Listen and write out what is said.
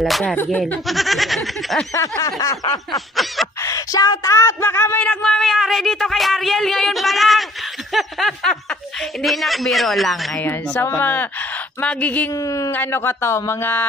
Talaga, Ariel. Shout out! Baka may nagmamayari dito kay Ariel ngayon pa lang. Hindi na, biro lang. Ayan. So, magiging ano ko to, mga